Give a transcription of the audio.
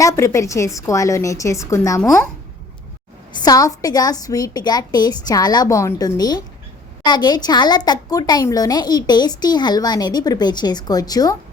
ఎలా ప్రిపేర్ చేసుకోవాలో నేర్చేసుకుందాము. సాఫ్ట్గా స్వీట్గా టేస్ట్ చాలా బాగుంటుంది. అలాగే చాలా తక్కువ టైంలోనే ఈ టేస్టీ హల్వా అనేది ప్రిపేర్ చేసుకోవచ్చు.